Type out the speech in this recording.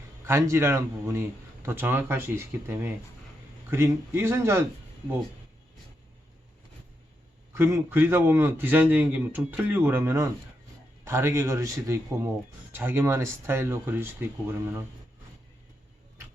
간지라는 부분이 더 정확할 수 있기 때문에 그림 여기서 이제 뭐 그리다 보면 디자인적인 게 좀 틀리고 그러면은 다르게 그릴 수도 있고 뭐 자기만의 스타일로 그릴 수도 있고 그러면은.